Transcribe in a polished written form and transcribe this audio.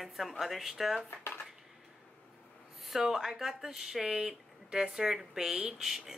And some other stuff. So I got the shade Desert Beige.